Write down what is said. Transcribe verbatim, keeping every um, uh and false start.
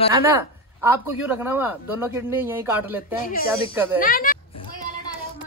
ना ना आपको क्यों रखना वहाँ, दोनों किडनी यहीं काट लेते हैं, क्या दिक्कत है। ना ना।